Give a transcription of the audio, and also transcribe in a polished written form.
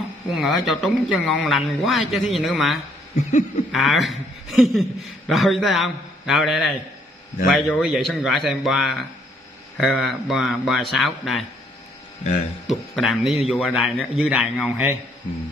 Con ở cho trúng cho ngon lành quá chứ thế gì nữa mà. À. Rồi thấy không? Rồi đây đây. Quay vô cái vậy sân gõ xem 3 3 3 6 đây. Cái đàm đi vô đài nữa, dưới đài ngon he.